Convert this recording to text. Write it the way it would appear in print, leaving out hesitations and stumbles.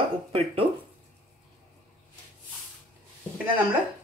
ഉപ്പിട്ടു. പിന്നെ നമ്മൾ